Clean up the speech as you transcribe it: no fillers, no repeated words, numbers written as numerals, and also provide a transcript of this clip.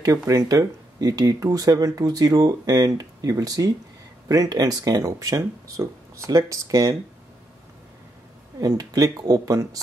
Your printer ET2720 and you will see print and scan option. So select scan and click open.